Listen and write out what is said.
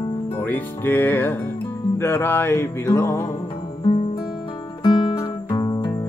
For it's there that I belong.